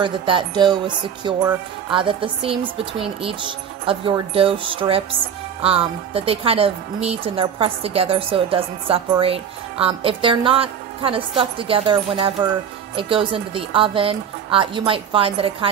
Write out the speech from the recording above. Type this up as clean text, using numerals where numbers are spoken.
That that dough is secure, that the seams between each of your dough strips, that they kind of meet and they're pressed together so it doesn't separate. If they're not kind of stuck together whenever it goes into the oven, you might find that it kind